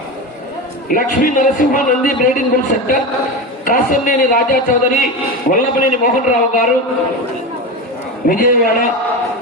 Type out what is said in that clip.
Lakshmi Narasimha Nandi breeding bull centre, Kasamneni Raja Chowdary, Vallabhaneni Mohan Rao గారు, విజయవాడ.